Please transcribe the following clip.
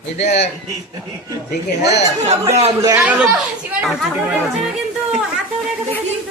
এটা দেখে, হ্যাঁ। সাবধান, দেখা গেল। কিন্তু হাতেও রেখে দেবে কিন্তু।